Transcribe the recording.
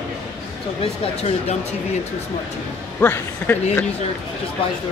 So basically I turn a dumb TV into a smart TV. Right. And the end user just buys their